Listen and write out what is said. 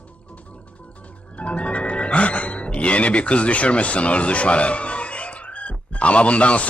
Yeni bir kız düşürmüşsün ırz düşmanı. Ama bundan